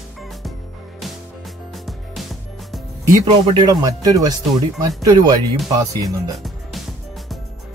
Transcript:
ഈ പ്രോപ്പർട്ടിയുടെ മറ്റൊരു വശത്തുകൂടി മറ്റൊരു വഴിയും പാസ് ചെയ്യുന്നുണ്ട്.